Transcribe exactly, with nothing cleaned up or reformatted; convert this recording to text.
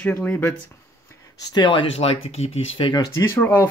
But still, I just like to keep these figures. These were all